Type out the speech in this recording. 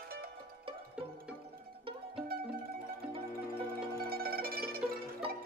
(no speech)